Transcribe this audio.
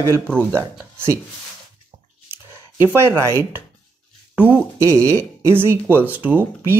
I will prove that. See, if I write 2a is equals to p.